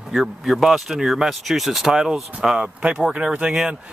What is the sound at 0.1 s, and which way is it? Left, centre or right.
Speech, centre.